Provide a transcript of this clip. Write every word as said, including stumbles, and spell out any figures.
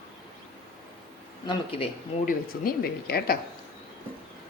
നമുക്കിതേ മൂടി വെച്ചിനി വേവിക്കാം കേട്ടോ.